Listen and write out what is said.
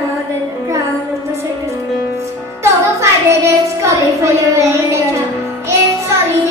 And the crown of the circus. Don't fight it, it's coming for you in the. It's only.